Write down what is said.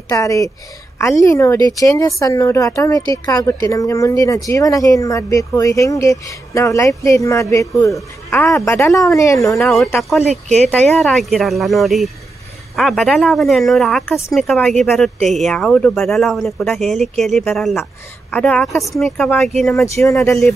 ಅಲ್ಲಿ ನೋಡಿ ಚೇಂಜಸ್ ಅನ್ನೋದು ಆಟೋಮೆಟಿಕ್ ಆಗುತ್ತೆ. ನಮಗೆ ಮುಂದಿನ ಜೀವನ ಏನು ಮಾಡಬೇಕು, ಹೇಗೆ ನಾವು ಲೈಫ್ ಲೀಡ್ ಮಾಡಬೇಕು, ಆ ಬದಲಾವಣೆಯನ್ನು ನಾವು ತಗೊಳ್ಳಿಕ್ಕೆ ತಯಾರಾಗಿರಲ್ಲ ನೋಡಿ. ಆ ಬದಲಾವಣೆ ಅನ್ನೋದು ಆಕಸ್ಮಿಕವಾಗಿ ಬರುತ್ತೆ. ಯಾವುದು ಬದಲಾವಣೆ ಕೂಡ ಹೇಳಿ ಕೇಳಿ ಬರಲ್ಲ, ಅದು ಆಕಸ್ಮಿಕವಾಗಿ ನಮ್ಮ ಜೀವನದಲ್ಲಿ.